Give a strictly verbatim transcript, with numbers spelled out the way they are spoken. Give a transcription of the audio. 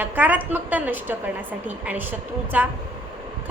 नकारात्मकता नष्ट करण्यासाठी आणि शत्रूचा.